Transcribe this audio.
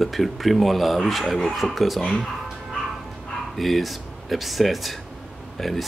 The premolar, which I will focus on, is abscessed and is